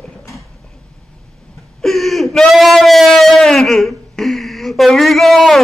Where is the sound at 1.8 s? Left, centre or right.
Centre.